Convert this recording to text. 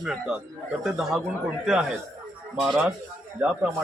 मिळतात. तर ते 10 गुण कोणते आहेत महाराज? ज्याप्रमाणे.